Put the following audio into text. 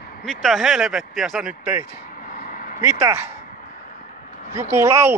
Mitä helvettiä sä nyt teit? Mitä? Joku.